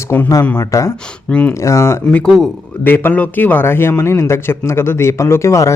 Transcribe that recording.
చేసుకుంటున్నాను అనమాట. మీకు దీపంలోకి వారాహి అమ్మని నేను ఇందాక చెప్తున్నా కదా, దీపంలోకి వారాహి.